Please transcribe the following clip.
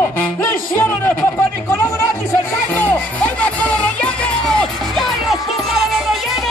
Le hicieron el Papá Nicolau gratis el salto. ¡Ahí va con los rellenos! ¡Ya los tumbaron los rellenos!